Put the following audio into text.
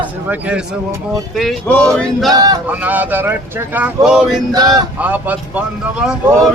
శివకేశవమూర్తి గోవింద, అనాథ రక్షక గోవింద, ఆపద్బాంధవ.